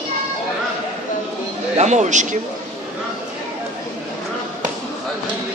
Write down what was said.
למה הוא השכיב?